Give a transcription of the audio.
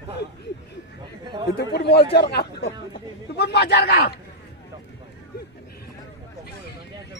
Itu pun mau ajar kah? Itu pun mau ajar kah?